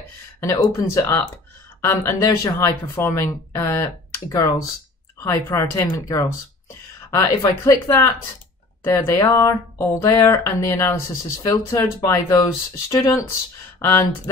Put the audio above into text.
And it opens it up. And there's your high performing girls, high prior attainment girls. If I click that, there they are, all there, and the analysis is filtered by those students. And